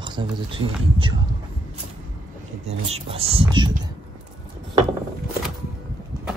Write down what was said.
انداخته بوده توی اینجا که درش بسته شده.